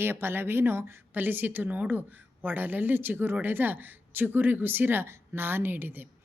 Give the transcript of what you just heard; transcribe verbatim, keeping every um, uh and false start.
ಫಲವೇನೋ ಫಲಿಸಿತು ನೋಡು, ಒಡಲಲ್ಲಿ ಚಿಗುರೊಡೆದ ಚಿಗುರಿಗುಸಿರ ನಾ ನೀಡಿದೆ.